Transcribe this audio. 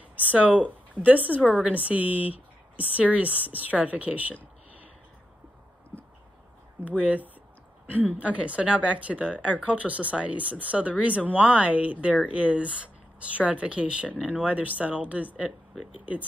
So this is where we're going to see serious stratification with, okay, so now back to the agricultural societies. So the reason why there is stratification and why they're settled is it's